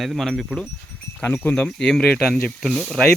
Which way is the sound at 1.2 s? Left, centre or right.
Left.